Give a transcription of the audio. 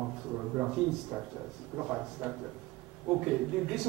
Of graphene structures, graphite structures. Okay, this